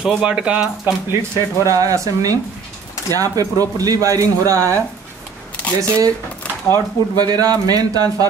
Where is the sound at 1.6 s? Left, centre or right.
Right.